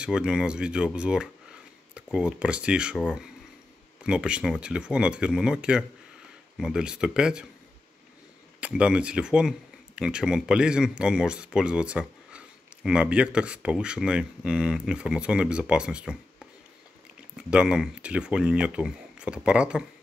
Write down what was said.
Сегодня у нас видеообзор такого вот простейшего кнопочного телефона от фирмы Nokia, модель 105. Данный телефон, чем он полезен? Он может использоваться на объектах с повышенной информационной безопасностью. В данном телефоне нету фотоаппарата.